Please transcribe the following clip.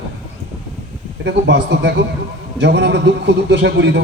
এটা খুব বাস্তব। দেখো, যখন আমরা দুঃখ দুর্দশা করি।